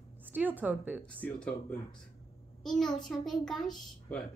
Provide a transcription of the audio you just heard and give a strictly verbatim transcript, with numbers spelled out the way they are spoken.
Steel-toed boots. Steel-toed boots. You know something, guys? What?